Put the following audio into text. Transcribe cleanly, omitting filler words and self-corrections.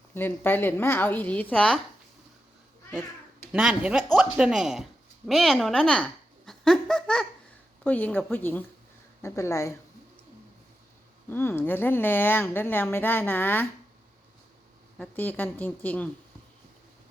เล่นไปเล่นมาเอาอีหลีซะ นั่นเห็นไหมอดแน่แม่หนูนั่นน่ะ ผู้หญิงกับผู้หญิง ไม่เป็นไร อย่าเล่นแรงเล่นแรงไม่ได้นะ แล้วตีกันจริงๆ